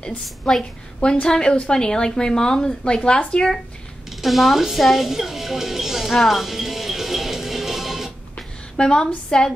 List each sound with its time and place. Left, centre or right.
0.5 s a woman's voice: centre
4.2 s a woman's voice: centre
6.1 s music: centre
8.7 s a woman's voice: centre